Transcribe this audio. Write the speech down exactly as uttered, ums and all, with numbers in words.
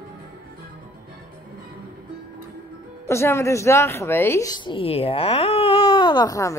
Dan zijn we dus daar geweest. Ja, dan gaan we.